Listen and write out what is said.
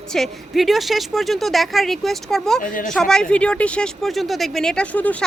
Video শেষ পর্যন্ত দেখার রিকোয়েস্ট করব, সবাই ভিডিওটি শেষ পর্যন্ত দেখবেন। এটা শুধু।